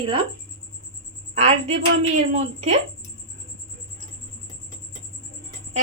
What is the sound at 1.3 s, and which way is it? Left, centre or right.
Speech, centre.